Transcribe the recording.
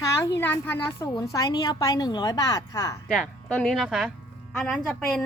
ท้าวฮิรันพันศูนย์ไซส์นี้เอาไป100 บาทค่ะ จ้ะต้นนี้นะคะ อันนั้นจะเป็น